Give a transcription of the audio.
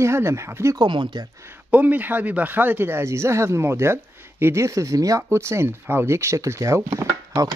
لمحه في les commentaires. أمي الحبيبة خالتي العزيزة، هذا الموديل يدير 390. هاوليك الشكل تاعو. هاو.